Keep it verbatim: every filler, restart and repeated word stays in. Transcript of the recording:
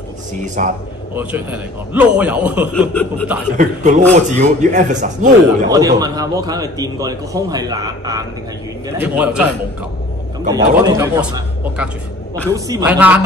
事實。我中意聽你講囉柚，好大。個囉字要要 emphasize 囉我哋柚。要問下摩卡佢掂過你個胸係硬硬定係軟嘅咧？咦，我又真係冇撳。咁咁我講到咁，我我隔住哇，佢好斯文。係硬。